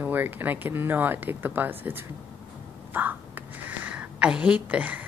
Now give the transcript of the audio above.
Work and I cannot take the bus. It's fuck. I hate this.